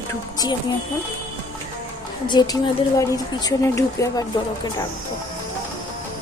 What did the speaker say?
ঢুকছি আমি এখন জেঠিমাদের বাড়ির পিছনে ঢুকে আবার ডোরোকে ডাকবো।